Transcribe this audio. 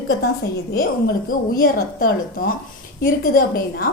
இருக்கத்தான் செய்யுது. உங்களுக்கு உயர் ரத்த அழுத்தம் இருக்குது அப்படின்னா.